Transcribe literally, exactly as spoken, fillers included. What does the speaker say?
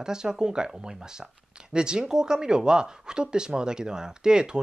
私は今回思いました。で、人工甘味料は太ってしまうだけではなくて、糖